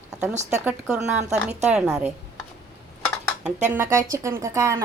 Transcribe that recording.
आता नुसतं कट करून आता मी तळणार आहे. आणि त्यांना काय चिकन का काय.